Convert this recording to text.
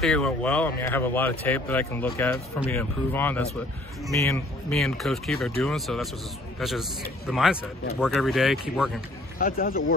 I think it went well. I mean, I have a lot of tape that I can look at for me to improve on. That's what me and Coach Keith are doing. So that's just the mindset. Work every day, keep working. How's it work?